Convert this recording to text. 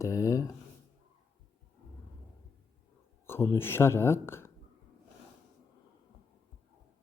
De konuşarak.